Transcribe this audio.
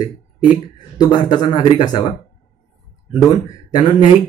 एक, तो भारताचा नागरिक असावा. दोन, त्यानं न्यायिक.